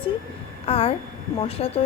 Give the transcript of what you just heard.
আর মশলা।